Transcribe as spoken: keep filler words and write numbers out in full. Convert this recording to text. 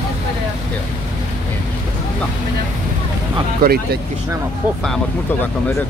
Jó. Na, akkor itt egy kis, nem a pofámat mutogatom örök.